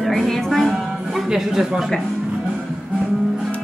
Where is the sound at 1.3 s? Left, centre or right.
Centre.